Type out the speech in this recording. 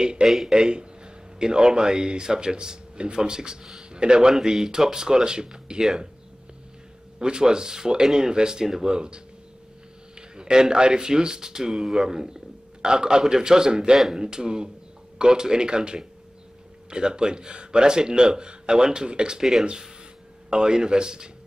A, A, A in all my subjects in Form 6. And I won the top scholarship here, which was for any university in the world. And I refused to, I could have chosen then to go to any country at that point. But I said, no, I want to experience our university.